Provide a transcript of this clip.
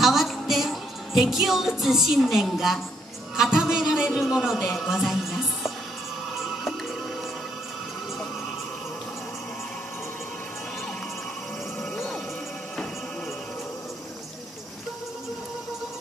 代わって敵を撃つ信念が固められるものでございます。